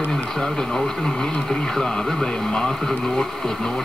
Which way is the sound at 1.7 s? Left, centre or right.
Centre.